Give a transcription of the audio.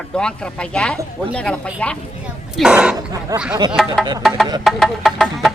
டோங்கிற பையன், ஒன்னே கால பையன்.